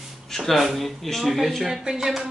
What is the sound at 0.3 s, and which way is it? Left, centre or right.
A man's voice, centre.